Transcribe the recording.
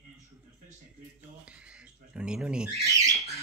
Nuni, nuni.